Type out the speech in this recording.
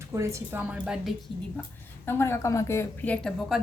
করেছি, তো আমার বার্থডে কী দিবা? তখন কাকু আমাকে ফিরে একটা বকা।